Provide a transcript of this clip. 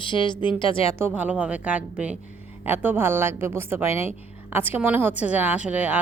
শেষ দিনটা যে এত ভালোভাবে কাটবে, এত ভাল লাগবে বুঝতে পারি নাই। আজকে মনে হচ্ছে যে আসলে।